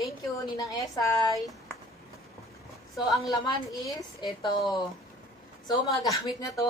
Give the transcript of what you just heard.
Thank you, Ninang Esay. So, ang laman is ito. So, magagamit na to.